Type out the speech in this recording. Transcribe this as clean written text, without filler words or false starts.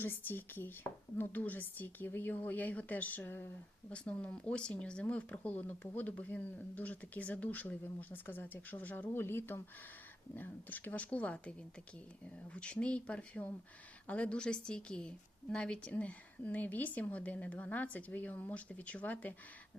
Стійкий, ну дуже стійкий. Я його теж в основному осінню, зимою в прохолодну погоду, бо він дуже такий задушливий, можна сказати, якщо в жару, літом, трошки важкуватий він такий, гучний парфюм, але дуже стійкий. Навіть не 8 годин, не 12, ви його можете відчувати.